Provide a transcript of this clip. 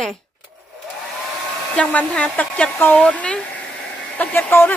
ចង់បានថាទឹកចិត្តកូនណាទឹកចិត្តកូន។